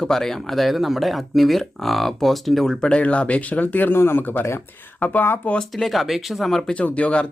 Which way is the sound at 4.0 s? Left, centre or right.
Left.